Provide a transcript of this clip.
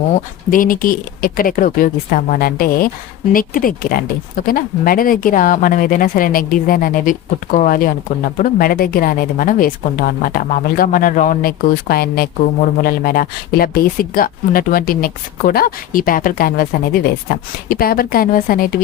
దేనికి ఎక్కడెక్కడ ఉపయోగిస్తాము అని అంటే నెక్ దగ్గర అండి. ఓకేనా? మెడ దగ్గర మనం ఏదైనా సరే నెక్ డిజైన్ అనేది కుట్టుకోవాలి అనుకున్నప్పుడు మెడ దగ్గర అనేది మనం వేసుకుంటాం అనమాట. మామూలుగా మనం round neck, square neck, మూడు మూలల మెడ, ఇలా బేసిక్గా ఉన్నటువంటి నెక్స్ కూడా ఈ పేపర్ క్యాన్వాస్ అనేది వేస్తాం. ఈ పేపర్ క్యాన్వాస్ అనేటివి.